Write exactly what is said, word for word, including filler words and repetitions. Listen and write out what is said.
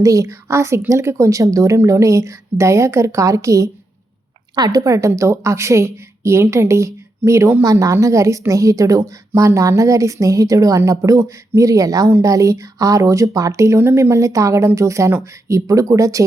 ఆ సిగ్నల్కి కొంచెం దూరంలోనే దయాకర్ కార్కి అడ్డుపడటంతో అక్షయ్, ఏంటండి మీరు మా నాన్నగారి స్నేహితుడు, మా నాన్నగారి స్నేహితుడు అన్నప్పుడు మీరు ఎలా ఉండాలి? ఆ రోజు పార్టీలోనూ మిమ్మల్ని తాగడం చూశాను, ఇప్పుడు కూడా.